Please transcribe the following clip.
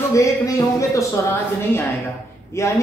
लोग एक नहीं होंगे तो स्वराज नहीं आएगा। यानी।